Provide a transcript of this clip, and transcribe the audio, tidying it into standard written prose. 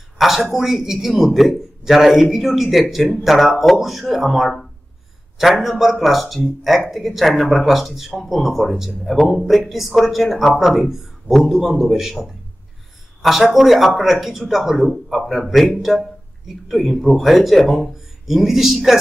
আশা করি ইতিমধ্যে যারা এই ভিডিওটি দেখছেন তারা অবশ্যই আমার 4 নম্বর ক্লাসটি, 1 থেকে 4 নম্বর ক্লাসটি সম্পূর্ণ করেছেন এবং প্র্যাকটিস করেছেন আপনাদের বন্ধু বান্ধবের সাথে। আশা করি আপনারা কিছুটা হলেও আপনার ব্রেইনটা একটু ইমপ্রুভ হয়েছে এবং ইংরেজি শিক্ষার।